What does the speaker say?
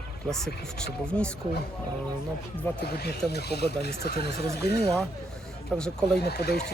Klasyków w Trzebownisku. No, 2 tygodnie temu pogoda niestety nas rozgoniła, także kolejne podejście.